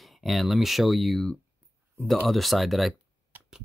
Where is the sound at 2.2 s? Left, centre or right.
Centre.